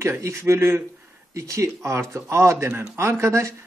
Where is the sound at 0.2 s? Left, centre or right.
Right.